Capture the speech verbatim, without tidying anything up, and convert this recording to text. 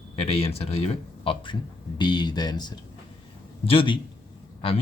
এটাই অ্যান্সার হয়ে যাবে, option D is the answer. যদি আমি।